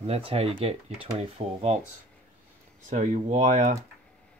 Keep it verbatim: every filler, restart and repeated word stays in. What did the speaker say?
And that's how you get your twenty-four volts. So you wire.